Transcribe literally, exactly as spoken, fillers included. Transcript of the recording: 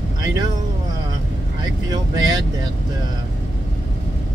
I know uh, I feel bad that uh,